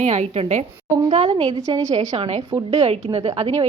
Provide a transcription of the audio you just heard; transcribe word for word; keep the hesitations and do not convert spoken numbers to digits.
ആയിട്ടുണ്ട്. പൊങ്കാല നേദിച്ചതിന് ശേഷമാണ് ഫുഡ് കഴിക്കുന്നത്. അതിന്.